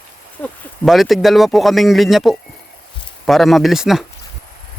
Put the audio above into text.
Bali tig dalawa po kaming linya po. Para mabilis na.